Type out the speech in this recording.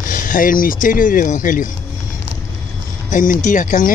Hay el misterio del Evangelio. Hay mentiras que han